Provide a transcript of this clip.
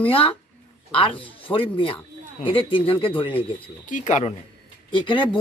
মিয়া আর শরীফ মিয়া, এদের তিনজনকে ধরে নিয়ে গেছিল। কি কারণে? এখানে।